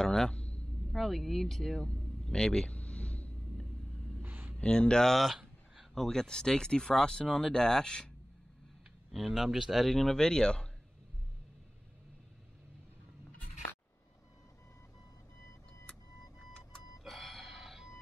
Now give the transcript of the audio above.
I don't know. Probably need to. Maybe. And, oh, we got the steaks defrosting on the dash. And I'm just editing a video.